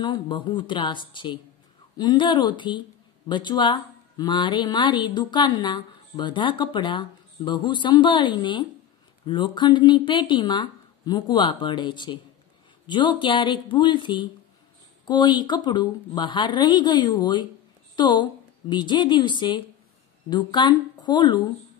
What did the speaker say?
બહુ ત્રાસ છે. ઉંદરોથી બચવા મારે મારી દુકાનના બધા કપડાં બહુ સંભાળીને લોખંડની પેટીમાં મૂકવા પડે છે. જો ક્યારેક ભૂલથી કોઈ કપડું બહાર રહી ગયું હોય તો બીજે દિવસે દુકાન ખોલું.